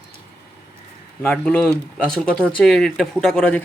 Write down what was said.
নাটগুলো আসল কথা হচ্ছে এটা ফুটা করা।